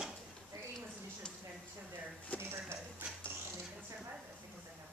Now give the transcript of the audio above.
They're eating what's indigenous to their neighborhood, and they can survive it because they have.